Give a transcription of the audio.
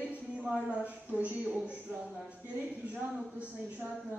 Gerek mimarlar, projeyi oluşturanlar, gerek icra noktasına inşaat